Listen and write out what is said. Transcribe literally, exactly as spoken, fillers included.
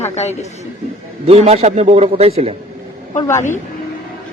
ঢাকায় গেছি। দুই মাস আপনি বগুড়া কোথায় ছিলেন? ওর বাড়ি।